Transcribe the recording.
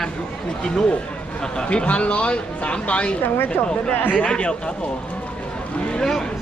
คูกิโน่ มี1,100 3ใบ ยังไม่จบเลยเนี่ย ร้อยเดียวครับผม มีแล้ว